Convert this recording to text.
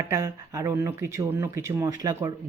আর অন্য কিছু মশলা।